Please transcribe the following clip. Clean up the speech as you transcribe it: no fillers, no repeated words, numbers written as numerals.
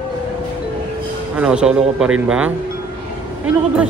Ano, solo ko pa rin ba? Ay, naku bro.